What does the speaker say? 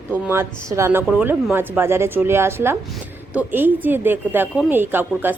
তো মাছ রান্না করবো বলে মাছ বাজারে চলে আসলাম। তো এই যে দেখো আমি এই কাকুর কাছ